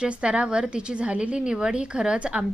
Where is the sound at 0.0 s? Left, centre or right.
Right.